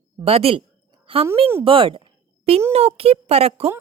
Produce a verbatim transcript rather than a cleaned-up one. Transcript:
பதில்: humming bird பின்னோக்கி பறக்கும்.